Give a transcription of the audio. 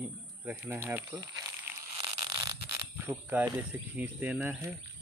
रखना है आपको, खूब कायदे से खींच देना है।